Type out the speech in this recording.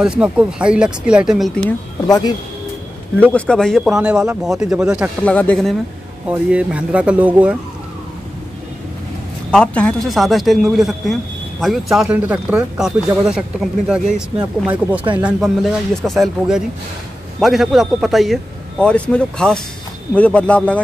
और इसमें आपको हाई लक्स की लाइटें मिलती हैं। और बाकी लुक इसका भाई है पुराने वाला, बहुत ही ज़बरदस्त ट्रैक्टर लगा देखने में। और ये महिंद्रा का लोगो है। आप चाहें तो इसे सादा स्टीयरिंग में भी ले सकते हैं। भाई वो 4 सिलेंडर ट्रैक्टर है, काफ़ी ज़बरदस्त ट्रैक्टर कंपनी दिया गया है। इसमें आपको माइक्रो बॉस का इनलाइन पंप मिलेगा। ये इसका सेल्फ हो गया जी। बाकी सब कुछ आपको पता ही है। और इसमें जो खास मुझे बदलाव लगा।